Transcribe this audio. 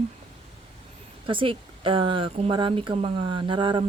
Kasi kung marami kang mga nararamdaman